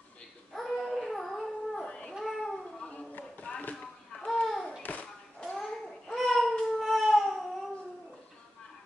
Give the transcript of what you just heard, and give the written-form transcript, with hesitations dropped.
Makeup. Like products, like I can only have like three products in here every day. So I'm gonna fill in my.